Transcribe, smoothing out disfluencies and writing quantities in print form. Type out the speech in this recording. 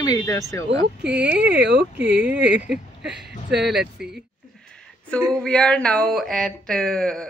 मेरी तरफ से होगा। Okay. So let's see. So we are now at